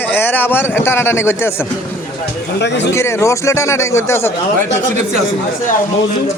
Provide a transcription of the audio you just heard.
এর আবার টানাটানি করতে আছেন কি রে? রোসলে টানাটানি করতে আছেন।